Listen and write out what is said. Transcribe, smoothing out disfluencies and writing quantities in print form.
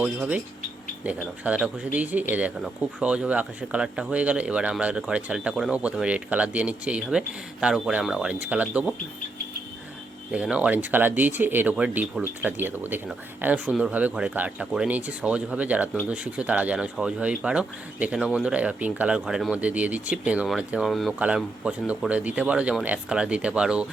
সহজভাবেই দেখে নাও, সাদাটা ঘষে দিয়েছি। এ দেখে নাও, খুব সহজভাবে আকাশের কালারটা হয়ে গেল। এবারে আমরা ঘরের চালটা করে নেবো। প্রথমে রেড কালার দিয়ে নিচ্ছি এইভাবে, তার উপরে আমরা অরেঞ্জ কালার দেবো। দেখে নাও, অরেঞ্জ কালার দিয়েছি, এর উপরে ডিপ হলুদটা দিয়ে দেবো। দেখে নাও, একদম সুন্দরভাবে ঘরের কালারটা করে নিয়েছি সহজভাবে। যারা নতুন শিখছো তারা যেন সহজভাবেই পারো। দেখে নাও বন্ধুরা, এবার পিঙ্ক কালার ঘরের মধ্যে দিয়ে দিচ্ছি। তোমরা অন্য কালার পছন্দ করে দিতে পারো, যেমন অ্যাশ কালার দিতে পারো।